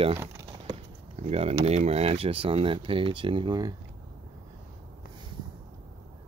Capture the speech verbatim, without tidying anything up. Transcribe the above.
I've got a name or address on that page anywhere.